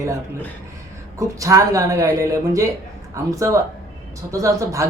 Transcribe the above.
आपलं. खूप छान गाणं गायलेलं आहे. म्हणजे आमचं स्वतःचं आमचं भाग्य.